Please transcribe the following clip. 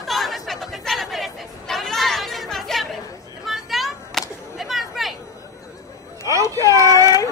Todo el respeto que se les merece. La verdad es para siempre. Hermanos down, hermanos break. Okay.